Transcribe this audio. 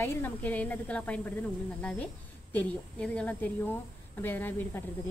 கயிறு நமக்கு என்னதுக்கெல்லாம் பயன்படுதுன்னு உங்களுக்கு நல்லாவே தெரியும். எதுக்கெல்லாம் தெரியும்? நம்ம எதனா வீடு கட்டுறதுக்கு.